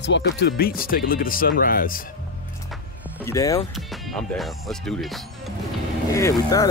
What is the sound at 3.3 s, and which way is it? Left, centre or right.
Speech, centre.